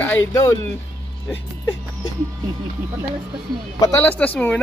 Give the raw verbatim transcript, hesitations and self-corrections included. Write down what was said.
Idol. Patalastas muna. Patalastas muna.